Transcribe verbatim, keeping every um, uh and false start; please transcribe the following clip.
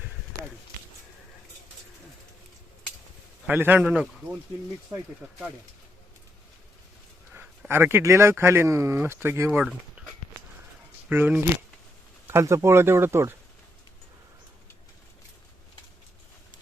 खाली सांडू नको. दोन तीन मिक्स आहे त्याच्यात काड्या. अरे किटली लाव खाली, नुसतं घे वडून, पिळून घे. खालचं पोळं तेवढं तोड.